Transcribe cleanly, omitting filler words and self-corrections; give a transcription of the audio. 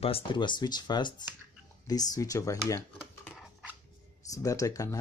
Pass through a switch first, this switch over here, so that I can